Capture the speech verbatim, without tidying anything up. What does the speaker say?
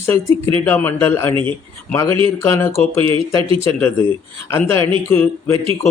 சக்தி கிரீடா மண்டல் அணி மகளிருக்கான கோப்பையை தட்டிச் சென்றது. அந்த அணிக்கு வெற்றி.